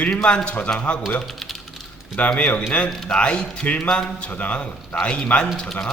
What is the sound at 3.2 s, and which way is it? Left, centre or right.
A man's voice, centre.